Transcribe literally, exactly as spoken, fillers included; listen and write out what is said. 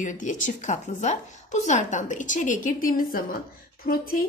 Diye çift katlı zar. Bu zardan da içeriye girdiğimiz zaman protein